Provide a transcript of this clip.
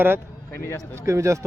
कमी जास्त. कमी जास्त.